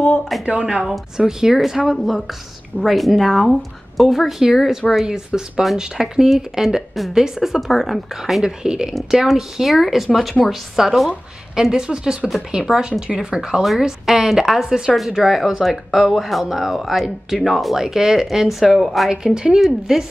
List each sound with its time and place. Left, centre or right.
0.5 s a woman's voice: centre
5.0 s a woman's voice: centre
8.9 s a woman's voice: centre
12.6 s speech: centre
13.0 s a woman's voice: centre
19.0 s a woman's voice: centre